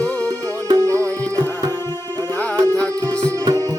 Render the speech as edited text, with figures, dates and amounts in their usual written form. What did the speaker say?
Mann Moyna, Radha Krishna.